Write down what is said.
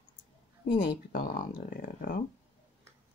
Yine ipi dolandırıyorum.